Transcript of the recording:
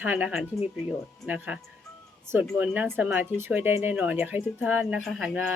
ทานอาหารที่มีประโยชน์นะคะ สวดมนต์นั่งสมาธิช่วยได้แน่นอน อยากให้ทุกท่านนะคะหันมา